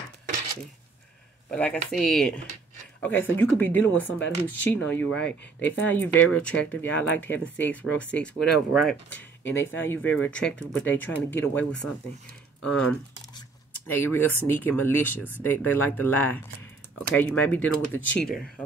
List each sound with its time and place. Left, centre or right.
1.5 s speech: centre
3.1 s speech: left
3.3 s speech: centre
9.4 s speech: left
9.8 s speech: centre
12.6 s speech: centre